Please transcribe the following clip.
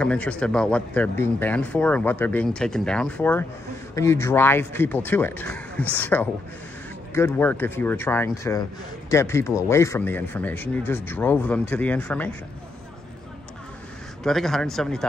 Interested about what they're being banned for and what they're being taken down for, then you drive people to it. So good work if you were trying to get people away from the information. You just drove them to the information. Do I think 170,000